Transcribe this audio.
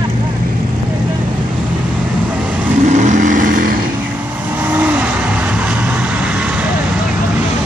(no speech)